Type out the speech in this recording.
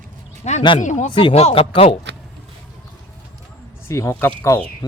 นั่น 46 46 กับ 9 46 กับ 9